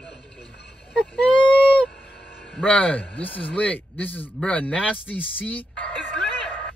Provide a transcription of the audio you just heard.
Bruh, this is lit. This is, bruh, Nasty C. It's lit.